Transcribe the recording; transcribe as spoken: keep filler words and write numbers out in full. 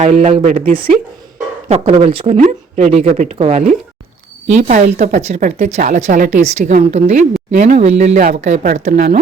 పాయల్లాగా విడదీసి తొక్కలు వలుచుకొని రెడీగా పెట్టుకోవాలి. ఈ పాయలతో పచ్చడి పెడితే చాలా చాలా టేస్టీగా ఉంటుంది. నేను వెల్లుల్లి ఆవకాయ పడుతున్నాను.